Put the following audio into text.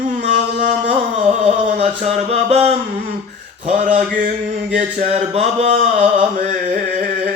Ağlama açar babam, kara gün geçer babam.